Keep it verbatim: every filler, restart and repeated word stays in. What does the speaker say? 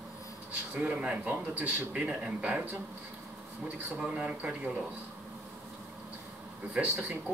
Scheuren mijn wanden tussen binnen en buiten? Of moet ik gewoon naar een cardioloog? Bevestiging.